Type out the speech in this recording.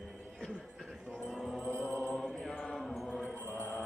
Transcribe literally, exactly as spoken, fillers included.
Todo mi amor.